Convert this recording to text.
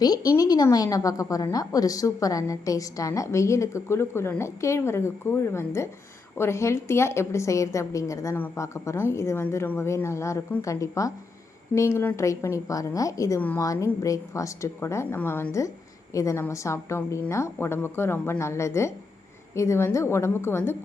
இன்றைக்கி நம்ம என்ன பார்க்க போகிறோன்னா, ஒரு சூப்பரான டேஸ்ட்டான வெயிலுக்கு குளு குளுன்னு கேழ்வரகு கூழ் வந்து ஒரு ஹெல்த்தியாக எப்படி செய்கிறது அப்படிங்கிறத நம்ம பார்க்க போகிறோம். இது வந்து ரொம்பவே நல்லாயிருக்கும். கண்டிப்பாக நீங்களும் ட்ரை பண்ணி பாருங்கள். இது மார்னிங் பிரேக்ஃபாஸ்ட்டுக்கு கூட நம்ம வந்து இதை நம்ம சாப்பிட்டோம் அப்படின்னா உடம்புக்கும் ரொம்ப நல்லது. இது வந்து உடம்புக்கு வந்து.